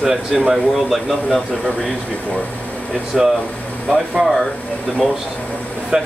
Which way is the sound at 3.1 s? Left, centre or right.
Centre.